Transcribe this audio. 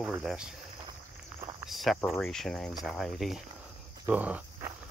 Over this separation anxiety. Ugh.